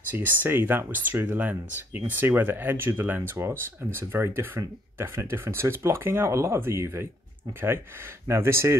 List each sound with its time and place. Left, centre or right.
0.1 s speech: right
8.3 s speech: right